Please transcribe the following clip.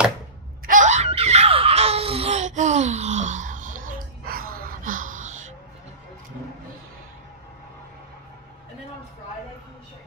And then on Friday, can you show?